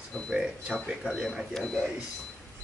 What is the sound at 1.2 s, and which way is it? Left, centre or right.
Speech, centre.